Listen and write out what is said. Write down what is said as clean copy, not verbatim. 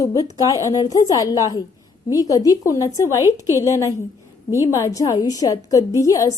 सोबत काय अनर्थ चालला आहे. मी कधी कोणाचं वाईट केलं नाही. मी माझ्या आयुष्यात कधीही.